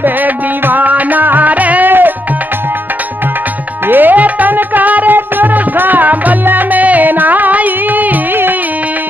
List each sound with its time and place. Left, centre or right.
0.0 s music: right
3.8 s music: right